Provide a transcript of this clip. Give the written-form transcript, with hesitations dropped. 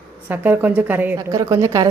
சர்க்கரை கொஞ்சம் கரையட்டும். சர்க்கரை கொஞ்சம்.